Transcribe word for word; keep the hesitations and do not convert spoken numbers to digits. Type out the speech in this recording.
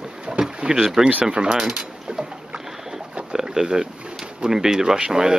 You could just bring some from home. That, that, that wouldn't be the Russian way though.